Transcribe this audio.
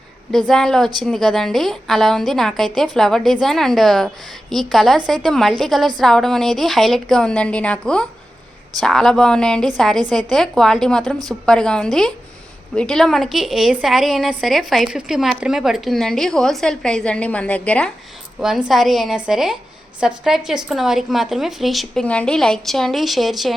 డిజైన్లో వచ్చింది కదండి, అలా ఉంది నాకైతే flower design. And ఈ కలర్స్ అయితే మల్టీ కలర్స్ రావడం అనేది హైలైట్గా ఉందండి నాకు. చాలా బాగున్నాయండి శారీస్ అయితే, క్వాలిటీ మాత్రం సూపర్గా ఉంది. వీటిలో మనకి ఏ శారీ అయినా సరే 550 మాత్రమే పడుతుందండి. హోల్సేల్ ప్రైస్ అండి మన దగ్గర వన్ శారీ అయినా సరే. సబ్స్క్రైబ్ చేసుకున్న వారికి మాత్రమే ఫ్రీ షిప్పింగ్ అండి. లైక్ చేయండి, షేర్ చేయండి.